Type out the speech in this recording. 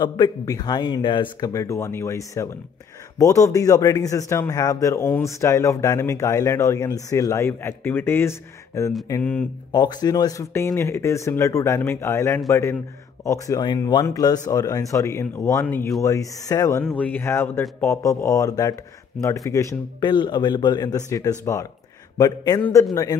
a bit behind as compared to One UI 7. Both of these operating systems have their own style of dynamic island, or you can say live activities. In OxygenOS 15, it is similar to dynamic island, but in OnePlus, or in One UI 7, we have that pop-up or that notification pill available in the status bar. But in